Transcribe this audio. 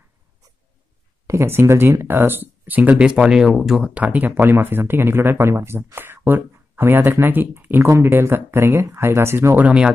ठीक है, single gene single base poly जो था, ठीक है, पॉलीमॉर्फिज्म, ठीक है, न्यूक्लियोटाइड पॉलीमॉर्फिज्म। और हमें याद रखना है कि इनको हम डिटेल करेंगे हाई क्लासेस में, और हमें याद।